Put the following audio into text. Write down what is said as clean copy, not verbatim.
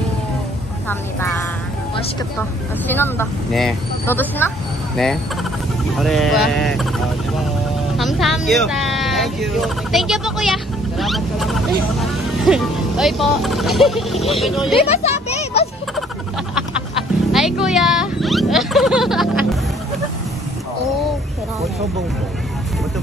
감사합니다. 맛있겠다. 나 신난다. 네. 너도 신나? 네. 그래. 감사합니다. Thank you. Thank you po, kuya. Salamat, salamat. Oy po. Di ba sabi? Ay, kuya. 오, 계란.